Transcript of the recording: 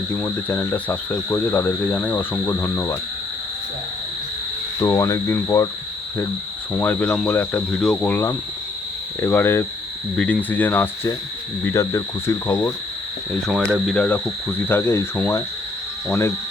ইতিমধ্যে চ্যানেলটা সাবস্ক্রাইব করেছে তাদেরকে জানাই অসংখ্য ধন্যবাদ। তো অনেক দিন পর ফের সময় পেলাম বলে একটা ভিডিও করলাম। এবারে ব্রিডিং সিজন আসছে, বিডারদের খুশির খবর। এই সময়টা বিডাররা খুব খুশি থাকে। এই সময় অনেক।